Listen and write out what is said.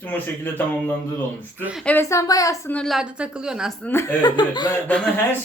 O şekilde tamamlandığı da olmuştu. Evet, sen bayağı sınırlarda takılıyorsun aslında. Evet. Bana her